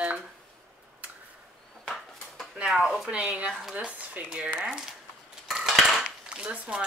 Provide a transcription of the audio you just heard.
And now opening this figure. This one.